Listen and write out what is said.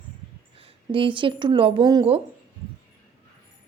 দিয়েছি একটু লবঙ্গ।